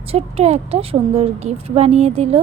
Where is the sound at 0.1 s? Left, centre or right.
Right.